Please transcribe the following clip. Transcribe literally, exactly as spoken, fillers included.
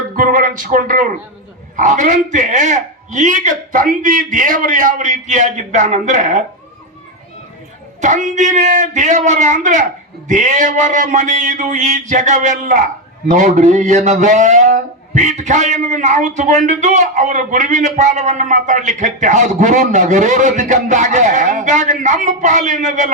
ಗುರುಗಳು ಅನ್ಸ್ಕೊಂಡ್ರು ಅವ್ರು. ಅದರಂತೆ ಈಗ ತಂದಿ ದೇವರು ಯಾವ ರೀತಿಯಾಗಿದ್ದಾನಂದ್ರೆ, ತಂದಿನೇ ದೇವರ ಅಂದ್ರ ದೇವರ ಮನೆ ಇದು ಈ ಜಗವೆಲ್ಲ. ನೋಡ್ರಿ, ಏನದ? ಪೀಠಕ ಏನದು ನಾವು ತಗೊಂಡಿದ್ದು ಅವರ ಗುರುವಿನ ಪಾಲವನ್ನು ಮಾತಾಡ್ಲಿಕ್ಕೆ ಹತ್ಯ. ಹೌದ್, ಗುರು ನಗರೋರತಿಕಂದಾಗ. ಅಂದಾಗ ನಮ್ಮ ಪಾಲ ಏನದಲ್ಲ.